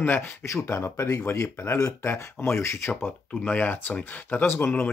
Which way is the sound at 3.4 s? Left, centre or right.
Left.